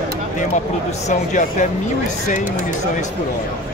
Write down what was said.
Tem uma produção de até 1.100 munições por hora.